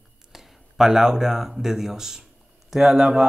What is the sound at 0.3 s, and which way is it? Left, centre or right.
Speech, centre.